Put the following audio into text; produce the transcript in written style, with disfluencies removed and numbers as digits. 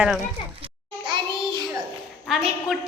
आम्ही कुठे?